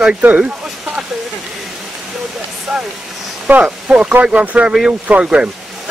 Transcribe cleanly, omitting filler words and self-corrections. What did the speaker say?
They do. But what a great one for our eel programme.